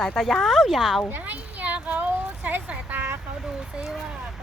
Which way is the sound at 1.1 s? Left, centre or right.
Right.